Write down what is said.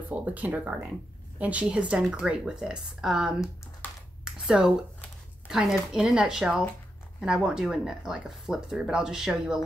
The kindergarten. And she has done great with this. So kind of in a nutshell, and I won't do like a flip through, but I'll just show you a